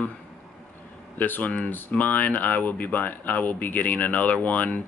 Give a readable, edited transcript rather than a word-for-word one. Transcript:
This one's mine. I will be getting another one.